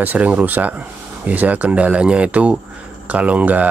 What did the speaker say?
Sering rusak. Biasanya kendalanya itu kalau nggak